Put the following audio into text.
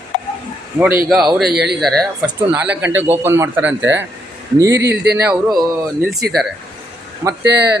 ನೋಡಿ, ಈಗ ಅವರೇ ಹೇಳಿದ್ದಾರೆ, ಫಸ್ಟು 4 ಗಂಟೆಗೆ ಓಪನ್ ಮಾಡ್ತಾರಂತೆ. ನೀರು ಇಲ್ದೇ ಅವರು ನಿಲ್ಲಿಸಿದ್ದಾರೆ. ಮತ್ತು.